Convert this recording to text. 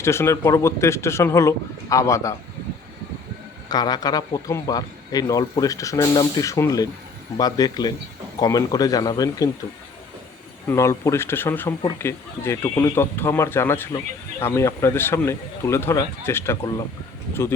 স্টেশনের পরবর্তী স্টেশন হলো আবাদা। কারা কারা প্রথমবার এই নলপুর স্টেশনের নামটি শুনলেন বা দেখলেন কমেন্ট করে জানাবেন কিন্তু। নলপুর স্টেশন সম্পর্কে যেটুকুনি তথ্য আমার জানা ছিল আমি আপনাদের সামনে তুলে ধরার চেষ্টা করলাম। যদি